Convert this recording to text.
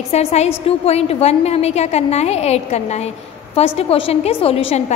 Exercise 2.1 में हमें क्या करना है, ऐड करना है। फर्स्ट क्वेश्चन के सॉल्यूशन पर।